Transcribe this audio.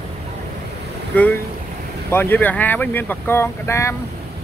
គឺបើនិយាយពីអាហារវិញមានបកងក្តាម។